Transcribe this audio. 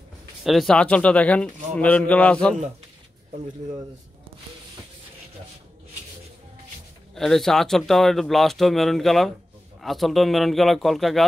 এটা হচ্ছে আঁচলটা দেখেন, মেরুন কালার আঁচল। এটা হচ্ছে আঁচলটাও, এটা ব্লাউজটাও মেরুন কালার, আঁচলটাও মেরুন কালার, কলকা গাছ।